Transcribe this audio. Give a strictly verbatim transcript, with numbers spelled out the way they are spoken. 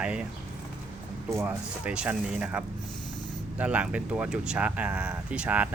ของตัว station นี้นะครับ ด้านหลังเป็นตัวจุดชาร์จที่ชาร์จ